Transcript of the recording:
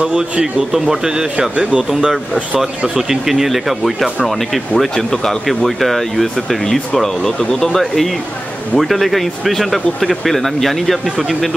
বলছি গৌতম ভট্টাচার্যের সাথে। গৌতম দার সচিনকে নিয়ে লেখা বইটা আপনারা অনেকেই পড়েছেন, তো কালকে বইটা ইউএসএতে রিলিজ করা হলো। তো গৌতম দা, এই বইটা লেখা ইন্সপিরেশনটা কোত্থেকে পেলেন? আমি জানি যে আপনি সচিন।